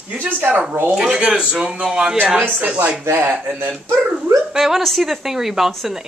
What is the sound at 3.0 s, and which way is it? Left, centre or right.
Speech, right.